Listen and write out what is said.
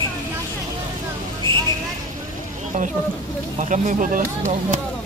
Hakan Bey fotoğrafını aldım.